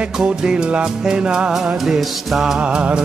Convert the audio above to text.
Eco de la pena de estar.